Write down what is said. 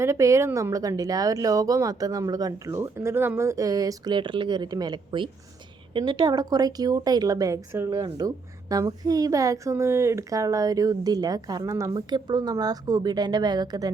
അതിന്റെ പേരൊന്നും നമ്മൾ കണ്ടില്ല, ആ ഒരു ലോഗോ മാത്രമേ നമ്മൾ കണ്ടിട്ടുള്ളൂ. എന്നിട്ട് നമ്മൾ എസ്കുലേറ്ററിൽ കയറിയിട്ട് മേലേക്ക് പോയി. എന്നിട്ട് അവിടെ കുറേ ക്യൂട്ടായിട്ടുള്ള ബാഗ്സുകൾ കണ്ടു. നമുക്ക് ഈ ബാഗ്സ് ഒന്നും എടുക്കാനുള്ള ഒരു ഇതില്ല, കാരണം നമുക്കെപ്പോഴും നമ്മൾ ആ സ്കൂബി ഡേന്റെ ബാഗൊക്കെ തന്നെ.